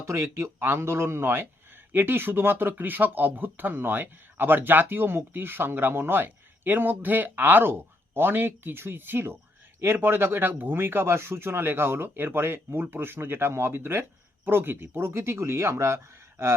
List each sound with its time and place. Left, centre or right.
0.0 s speech: right